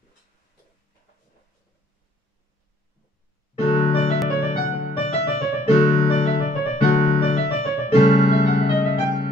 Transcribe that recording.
(no speech)